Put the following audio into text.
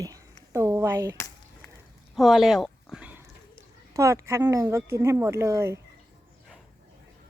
โตไว พอแล้ว ทอดครั้งหนึ่งก็กินให้หมดเลย